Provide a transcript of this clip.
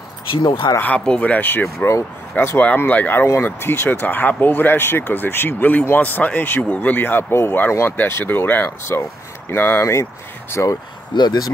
She knows how to hop over that shit, bro. That's why I'm like, I don't want to teach her to hop over that shit, because if she really wants something, she will really hop over. I don't want that shit to go down. So, you know what I mean? So, look, this is